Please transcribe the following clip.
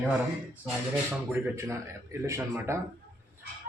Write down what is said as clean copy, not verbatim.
శనివారం. సో ఆంజనేయ స్వామి గుడికి వెళ్ళొచ్చిన అనమాట.